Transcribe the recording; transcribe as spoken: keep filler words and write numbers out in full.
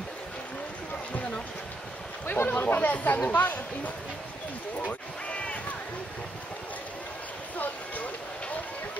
We were looking for them down the bank.